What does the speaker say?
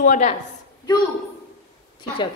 Or dance? Do. Teacher.